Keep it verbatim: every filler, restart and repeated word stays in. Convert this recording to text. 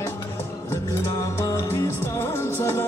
रखना पाकिस्तान।